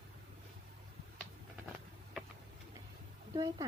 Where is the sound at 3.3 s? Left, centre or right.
Centre.